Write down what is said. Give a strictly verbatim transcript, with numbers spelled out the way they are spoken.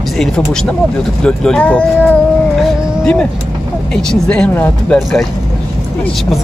Biz Elif'e boşuna mı alıyorduk lo- lollipop? Değil mi? İçinizde en rahatı Berkay. Hiç mızık.